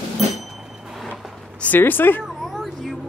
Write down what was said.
Seriously? Where are you?